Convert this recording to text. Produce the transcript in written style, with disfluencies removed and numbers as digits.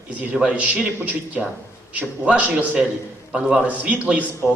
і зігрівають щирі почуття, щоб у вашій оселі панували світло і спокій.